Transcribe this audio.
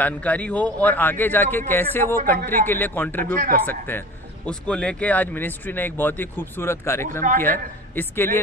जानकारी हो और आगे जाके कैसे वो कंट्री के लिए कंट्रीब्यूट कर सकते हैं, उसको लेके आज मिनिस्ट्री ने एक बहुत ही खूबसूरत कार्यक्रम किया है। इसके लिए।